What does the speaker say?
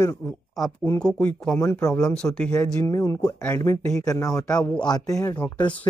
आप उनको कोई कॉमन प्रॉब्लम्स होती है जिनमें उनको एडमिट नहीं करना होता, वो आते हैं डॉक्टर्स।